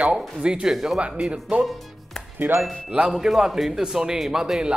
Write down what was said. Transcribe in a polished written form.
Di chuyển cho các bạn đi được tốt. Thì đây là một cái loa đến từ Sony mang tên là.